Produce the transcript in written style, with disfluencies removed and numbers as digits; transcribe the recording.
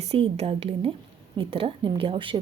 ಬಿಸಿ ಇದ್ದಾಗಲೇ ಈ ಥರ ನಿಮ್ಗೆ ಯಾವ ಶೇಪ್.